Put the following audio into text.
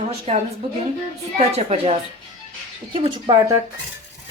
Hoş geldiniz. Bugün sütlaç yapacağız. 2,5 bardak.